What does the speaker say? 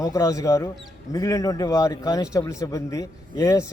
నూకరాజు గారు, మిగిలినటువంటి వారి కానిస్టేబుల్ సిబ్బంది ఏఎస్.